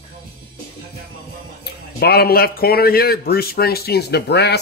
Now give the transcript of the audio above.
Bottom left corner here, Bruce Springsteen's Nebraska.